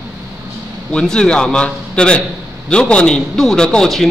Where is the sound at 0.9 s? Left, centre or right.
Centre.